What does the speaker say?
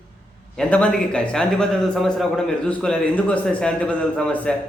ఎంతమందికి శాంతి భద్రతల సమస్య రాకుండా మీరు చూసుకోలేరు. ఎందుకు వస్తుంది శాంతి భద్రతల సమస్య?